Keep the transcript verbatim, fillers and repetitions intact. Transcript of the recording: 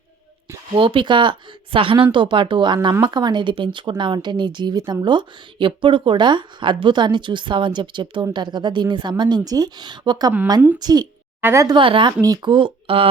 ఓపిక, సహనంతో పాటు ఆ నమ్మకం అనేది పెంచుకున్నావంటే నీ జీవితంలో ఎప్పుడు కూడా అద్భుతాన్ని చూస్తావని చెప్పి చెప్తూ ఉంటారు కదా. దీనికి సంబంధించి ఒక మంచి కథ ద్వారా మీకు.